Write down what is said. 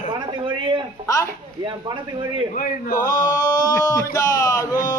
பணத்துக்கு வழி. ஆ? என் பணத்துக்கு வழி. கோவிந்தா.